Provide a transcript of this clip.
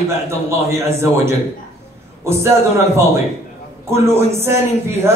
بعد الله عز وجل. أستاذنا الفاضل، كل إنسان في